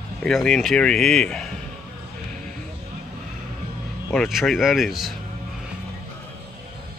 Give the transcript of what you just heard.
We got the interior here. What a treat that is.